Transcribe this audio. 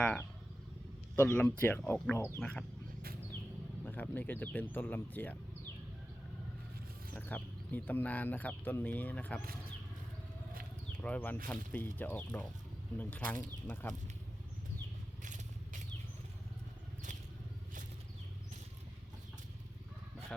ต้นลำเจียกออกดอกนะครับ นี่ก็จะเป็นต้นลำเจียก นะครับ มีตำนานนะครับต้นนี้นะครับ ร้อยวันพันปีจะออกดอกหนึ่งครั้งนะครับ